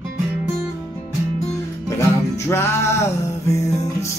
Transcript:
But I'm driving.